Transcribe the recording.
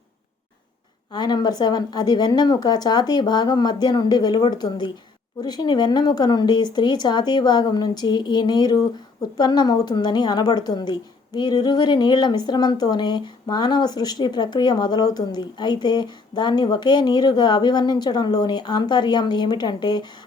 I number 7. అది వెన్నెముక ఛాతీ భాగం మధ్య నుండి వెలువడుతుంది. పురుషుని వెన్నెముక నుండి, స్త్రీ ఛాతీ భాగం నుంచి ఈ నీరు ఉత్పన్నమవుతుందని అనబడుతుంది. వీరిరువురి నీళ్ల మిశ్రమంతోనే మానవ సృష్టి ప్రక్రియ మొదలవుతుంది. అయితే దాన్ని ఒకే నీరుగా అభివర్ణించడంలోని ఆంతర్యం ఏమిటంటే,